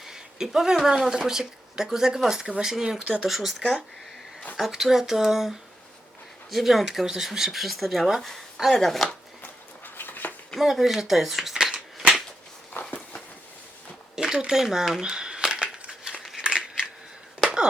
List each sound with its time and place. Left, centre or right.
0.0 s a sound: centre
1.0 s speech: centre
4.5 s speech: centre
9.4 s a sound: left
10.6 s speech: centre
11.5 s shuffling cards: right
14.2 s a sound: centre
14.5 s speech: centre
15.6 s crumpling: right
16.4 s crushing: right
17.4 s wheeze: centre